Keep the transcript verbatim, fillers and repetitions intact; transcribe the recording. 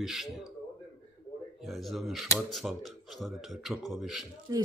Višnje. Ja je zovem Schwarzwald, u stvari to je čoko višnja.